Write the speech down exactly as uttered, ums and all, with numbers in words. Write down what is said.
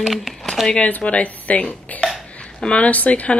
Tell you guys what I think. I'm honestly kind